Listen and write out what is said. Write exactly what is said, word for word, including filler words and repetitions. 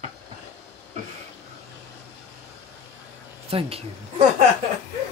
Thank you.